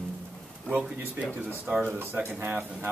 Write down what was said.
Will, could you speak to the start of the second half and how